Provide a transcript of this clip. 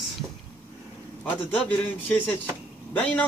Hadi da birini bir şey seç. Ben inan.